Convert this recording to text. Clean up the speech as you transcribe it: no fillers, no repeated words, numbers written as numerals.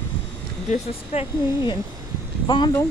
Disrespect me and fondle.